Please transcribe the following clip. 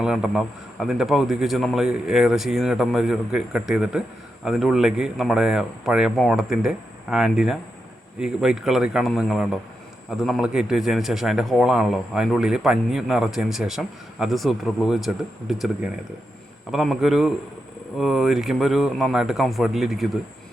കണ്ടിട്ടുണ്ടാവും. അതിന്റെ പകുതിക്ക് വെച്ച് നമ്മൾ ഏകദേശം ഈ നീട്ടം വരെ കട്ട് ചെയ്തിട്ട് അതിന്റെ ഉള്ളിലേക്ക് നമ്മുടെ പഴയ മോഡത്തിന്റെ ആൻറ്റിന ഈ വൈറ്റ് കളറിൽ കാണുന്ന നിങ്ങൾ കണ്ടോ, അത് നമ്മൾ കയറ്റി വെച്ചതിന് ശേഷം അതിന്റെ ഹോളാണല്ലോ, അതിന്റെ ഉള്ളിൽ പഞ്ഞി നിറച്ചതിന് ശേഷം അത് സൂപ്പർ ഗ്ലൂ വെച്ചിട്ട് ഒട്ടിച്ചെടുക്കുകയാണ് ചെയ്തത്. അപ്പോൾ നമുക്കൊരു ഇരിക്കുമ്പോൾ ഒരു നന്നായിട്ട് കംഫർട്ടിലിരിക്കും.